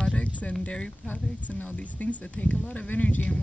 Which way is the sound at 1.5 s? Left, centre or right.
Left.